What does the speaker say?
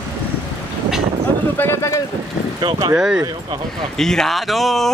Ô, Dudu, pega aí, pega aí. E aí? Irado!